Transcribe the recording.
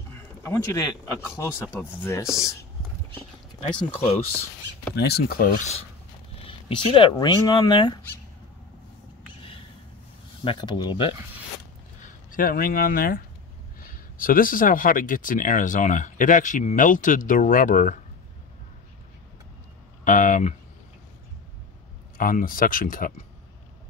I want you to get a close-up of this. Nice and close. Nice and close. You see that ring on there? Back up a little bit. See that ring on there? So this is how hot it gets in Arizona. It actually melted the rubber on the suction cup.